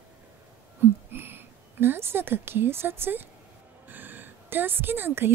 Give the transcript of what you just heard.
まさか警察？助けなんか。